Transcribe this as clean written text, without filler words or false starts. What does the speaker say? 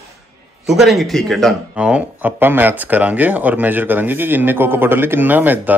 तू करेंगी? ठीक है, डन। आओ आपा मैथ्स करांगे और मेजर करांगे कि इन्ने कोको पाउडर लिए कितना मैदा।